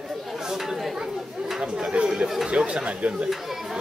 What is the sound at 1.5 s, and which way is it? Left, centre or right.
Chatter, right.